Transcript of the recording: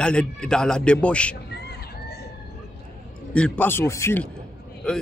Dans la débauche. Il passe au fil.